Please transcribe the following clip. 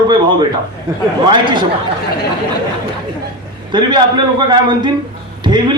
रुपये भाव भेटा, मायची शपथ. तरी बी आपले लोक काय म्हणतील, ठेवले.